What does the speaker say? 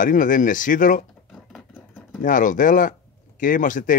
Φαρίνα, δεν είναι σίδερο. Μια ροδέλα και είμαστε τέλειοι.